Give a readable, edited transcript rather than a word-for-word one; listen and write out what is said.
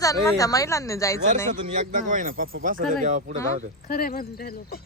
जण म्हणत्या महिलांनी जायचं नाही. वर्षातून एकदा का होईना पप्पा बसा देवा पुढे जाऊ दे. खरे म्हणते लोक.